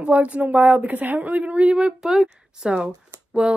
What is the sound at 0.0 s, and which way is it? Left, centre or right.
A woman's voice, right.